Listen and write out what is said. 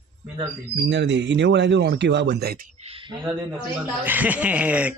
મિનલ દેવી. Minor દેવી. એને એવું લાગ્યું રોણકી વાહ બંધાઈ હતી. મિનલ દેવી નથી બંધ.